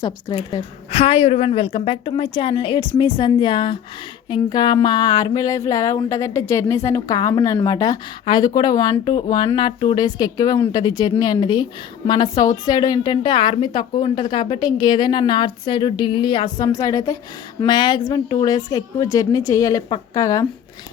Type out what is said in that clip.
Subscribe. Hi everyone, welcome back to my channel. It's me Sandhya. ఇంకా మా army లైఫ్లో ఎలా ఉంటుందంటే జర్నీస్ అనేవి కామన్ అనమాట. అది కూడా 1 or 2 డేస్కి ఎక్కువే ఉంటుంది జర్నీ అనేది. మన సౌత్ సైడ్ ఏంటంటే ఆర్మీ తక్కువ ఉంటుంది కాబట్టి ఇంకేదైనా north side, Delhi, Assam side అయితే మ్యాక్సిమం 2 డేస్కి ఎక్కువ జర్నీ చేయాలి పక్కాగా.